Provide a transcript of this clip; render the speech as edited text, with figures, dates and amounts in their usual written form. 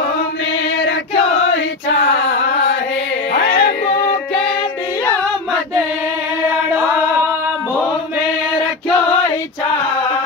में रखियो ही छाहे। मूंखे ॾियो मदेअड़ो, मूं में रखियो ही छाहे।